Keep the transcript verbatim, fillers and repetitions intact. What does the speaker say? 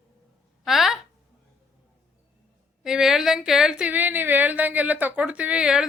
ಹಾಂ, ನೀವು ಹೇಳ್ದಂಗೆ ಕೇಳ್ತೀವಿ, ನೀವು ಹೇಳ್ದಂಗೆಲ್ಲ ತಗೊಡ್ತೀವಿ, ಹೇಳ್.